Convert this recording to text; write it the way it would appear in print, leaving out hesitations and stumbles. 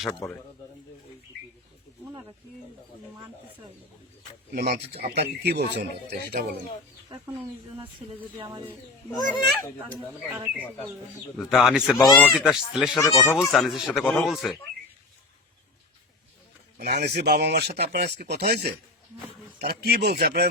আসার পরে? ওনারা কি মানতে চাই? মানে আপনাকে কি বলছেন ওরা? সেটা বলেন। এখন উনি ওনার ছেলে যদি আমাদের তাহলে তারা কিছু বলবে না। তা আনিসের বাবা মা কি তার ছেলের সাথে কথা বলছে? আনিসের সাথে কথা বলছে? মানে আনিসের বাবা মার সাথে আপনার আজকে কথা হয়েছে? তারা কি বলছে আপনার?